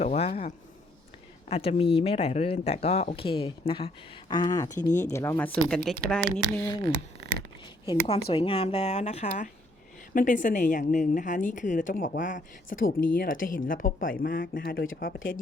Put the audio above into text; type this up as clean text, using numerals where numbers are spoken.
แบบว่า อาจจะมีไม่ไหลรื่นแต่ก็โอเคนะคะ ทีนี้เดี๋ยวเรามาซูมกันใกล้ๆนิดนึง เห็นความสวยงามแล้วนะคะ มันเป็นเสน่ห์อย่างหนึ่งนะคะ นี่คือเราต้องบอกว่าสถูปนี้เราจะเห็นและพบบ่อยมากนะคะ โดยเฉพาะประเทศ